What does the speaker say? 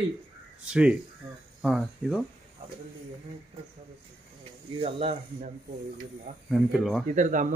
ಶ್ರೀ. ಹಾಂ, ಇದು ಅದರಲ್ಲಿ ಏನೋ ಇಟ್ಟರೆ ಸರ್, ಸ್ವಲ್ಪ ಇವೆಲ್ಲ ನೆನಪು ಇದಿಲ್ಲ. ನೆನಪಿಲ್ವಾ? ಇದರದ್ದು.